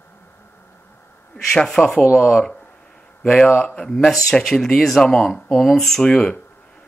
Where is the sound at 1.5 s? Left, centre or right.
Centre.